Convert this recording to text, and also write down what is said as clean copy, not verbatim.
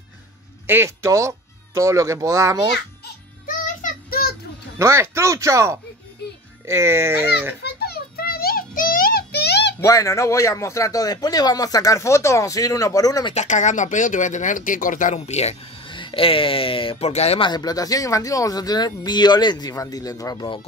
Esto, todo lo que podamos. Todo eso es todo trucho. ¡No es trucho! Te falta mostrar este. Bueno, no voy a mostrar todo. Después les vamos a sacar fotos, vamos a ir uno por uno. Me estás cagando a pedo, te voy a tener que cortar un pie. Porque además de explotación infantil, vamos a tener violencia infantil dentro de poco.